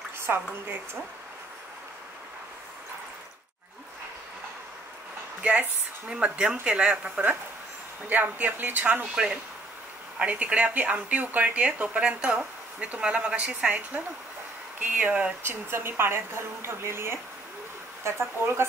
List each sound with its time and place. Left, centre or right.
5.4 s a woman's voice: right
8.1 s a woman's voice: right
15.4 s a woman's voice: right